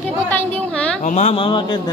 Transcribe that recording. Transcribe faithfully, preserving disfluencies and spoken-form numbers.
Khe bo tang diung ha. Ma ma ma ke.